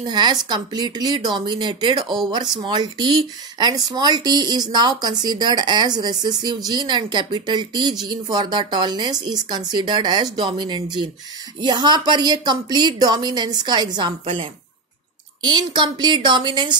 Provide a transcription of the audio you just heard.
Has completely dominated over small t, and small t is now considered as recessive gene and capital T gene for the tallness is considered as dominant gene. यहाँ पर ये complete dominance का example है। Incomplete dominance.